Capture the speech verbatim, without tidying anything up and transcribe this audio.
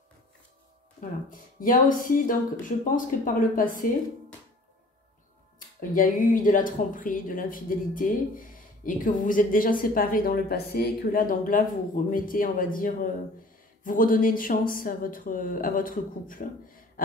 Voilà. Il y a aussi, donc, je pense que par le passé, il y a eu de la tromperie, de l'infidélité, et que vous vous êtes déjà séparés dans le passé, et que là, donc là, vous remettez, on va dire, euh, vous redonnez une chance à votre, à votre couple.